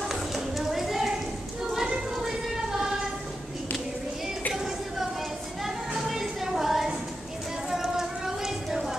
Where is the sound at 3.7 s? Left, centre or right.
Left.